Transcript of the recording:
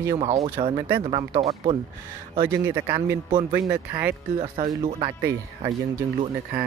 យើងមកច្រើនមែនទែនសម្រាប់ម៉ូតូអត់ពន្ធ។ យើងងាកទៅកាន់មានពន្ធវិញនៅខេត្តគឺអត់សូវលក់ដាច់ទេហើយយើងលក់នៅខាង។